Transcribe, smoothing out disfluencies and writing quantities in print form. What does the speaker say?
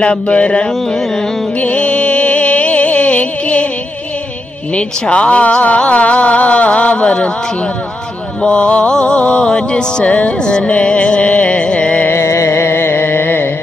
लब रंगे के निछावर थी वो जिसने।